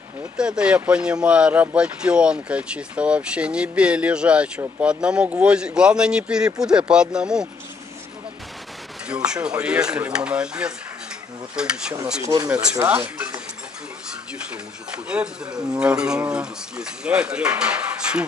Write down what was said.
Вот это я понимаю, работенка чисто вообще, не бей лежачего. По одному гвоздику. Главное, не перепутай, по одному. Что, приехали мы на обед. В итоге чем нас кормят сегодня? Сидишь, там уже хочешь. Ага. Давай, суп.